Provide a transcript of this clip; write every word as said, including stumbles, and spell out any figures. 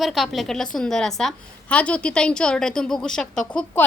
बरं का आपल्याकडला सुंदर असा. हा ज्योतिताईंची ऑर्डर आहे, तुम्ही बघू शकता खूप.